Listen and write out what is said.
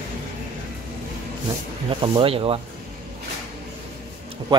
Đấy, rất là mới nha các bác.